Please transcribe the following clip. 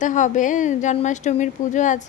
হবে, জন্মাষ্টমীর পুজো আছে।